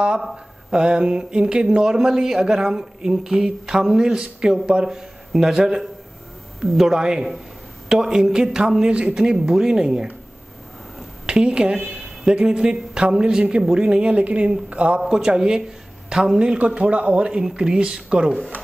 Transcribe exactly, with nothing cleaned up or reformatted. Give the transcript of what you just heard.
आप इनके नॉर्मली अगर हम इनकी थंबनेल्स के ऊपर नज़र दौड़ाएं तो इनकी थंबनेल्स इतनी बुरी नहीं है, ठीक है, लेकिन इतनी थंबनेल्स इनकी बुरी नहीं है, लेकिन इन आपको चाहिए थंबनेल को थोड़ा और इंक्रीज करो।